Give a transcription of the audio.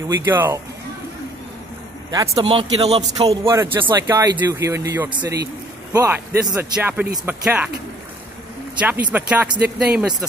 Here we go. That's the monkey that loves cold weather just like I do here in New York City. But this is a Japanese macaque. Japanese macaque's nickname is the